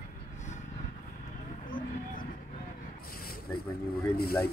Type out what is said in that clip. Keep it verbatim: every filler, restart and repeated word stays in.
Like when you really like.